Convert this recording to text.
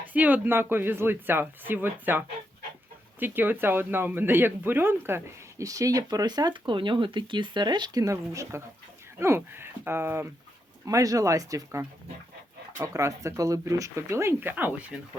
Всі однакові з лиця, всі в отця. Тільки оця одна у мене як бурьонка, і ще є поросятко, у нього такі сережки на вушках. Ну, майже ластівка. Окрас, це коли брюшко біленьке, а ось він ходить.